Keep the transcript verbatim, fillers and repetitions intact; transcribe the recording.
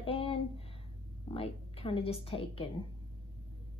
And I might kind of just take and